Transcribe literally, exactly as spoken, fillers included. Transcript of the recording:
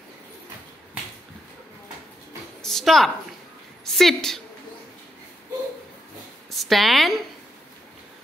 Stop. Sit. Stand.